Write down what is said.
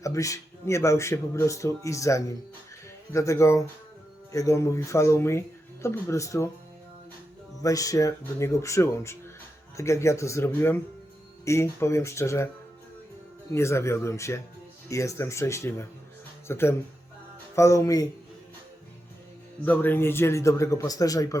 Abyś nie bał się po prostu iść za Nim. Dlatego, jak On mówi "follow me", to po prostu weź się do Niego przyłącz. Tak jak ja to zrobiłem i powiem szczerze, nie zawiodłem się i jestem szczęśliwy. Zatem follow me. Dobrej niedzieli, dobrego pasterza i pamiętaj,